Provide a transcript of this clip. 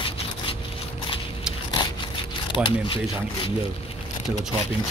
外面非常炎热，这个剉冰。